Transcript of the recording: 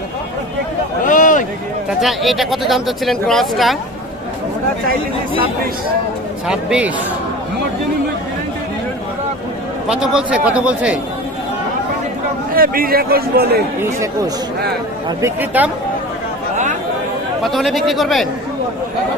চাচা, এটা কত দাম চাচ্ছিলেন ক্রসটা? 26। কত বলছে? কত বলছে? 20-21 বলে। 20-21। আর বিক্রির দাম কত হলে বিক্রি করবেন?